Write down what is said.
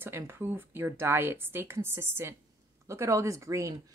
To improve your diet. Stay consistent. Look at all this green.